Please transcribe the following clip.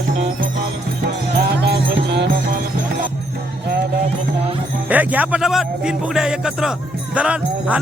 हे घ्या पटापट, तीन फुगड्या एकत्र जरा.